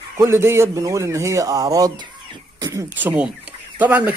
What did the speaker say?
كل ديت بنقول ان هي أعراض سموم. طبعا.